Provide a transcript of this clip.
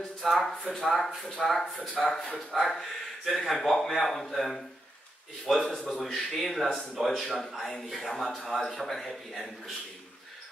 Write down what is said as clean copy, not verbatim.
Tag für Tag für Tag für Tag für Tag. Sie hatte keinen Bock mehr und ich wollte das aber so nicht stehen lassen. Deutschland einig, Jammertal. Ich habe ein Happy End geschrieben.